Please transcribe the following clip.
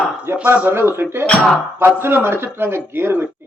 జప్పల బొర్రె కూర్చుంటే పత్తులు మరిచిత్రంగా గేరు పెట్టి.